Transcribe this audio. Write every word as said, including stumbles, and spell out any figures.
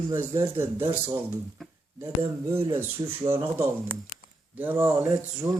Bilmezlerden ders aldım. Neden böyle süfyana daldım? Delalet zulm.